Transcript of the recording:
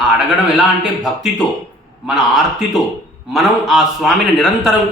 ఆ అడగడం ఎలా అంటే భక్తితో, మన ఆర్తితో మనం ఆ స్వామిని నిరంతరం.